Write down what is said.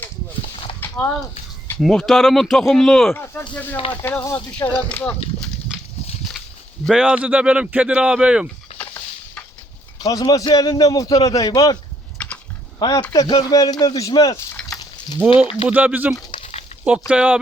Al. Muhtarımın tohumluğu. Anahtar cebine var. Telefona düşer hadi bak. Beyazı da benim Kedir ağabeyim. Kazması elinde muhtar adayı bak. Hayatta kazma elinde düşmez. Bu da bizim Oktay abi.